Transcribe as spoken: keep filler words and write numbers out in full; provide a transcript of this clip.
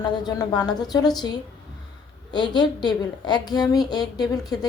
আপনাদের জন্য বানাতে চলেছি এগের ডেবিল। একঘেয়েমি এগ ডেবিল খেতে।